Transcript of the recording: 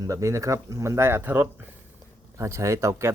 แบบนี้นะครับ มันได้อรรถรส ถ้าใช้เตาแก๊ส